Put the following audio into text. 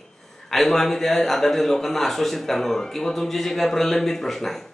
आणि मग आम्ही त्या आदरणीय लोकांना आश्वासित करणार आहोत की तुमचे जे काय प्रलंबित प्रश्न आहेत.